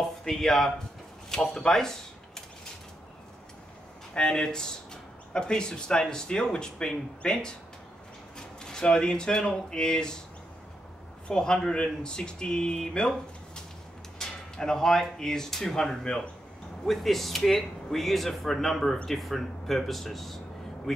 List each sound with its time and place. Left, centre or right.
0.0 s speech: centre
4.1 s speech: centre
11.2 s speech: centre
14.1 s speech: centre